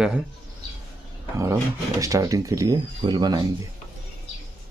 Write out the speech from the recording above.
है और अब स्टार्टिंग के लिए कोयल बनाएंगे।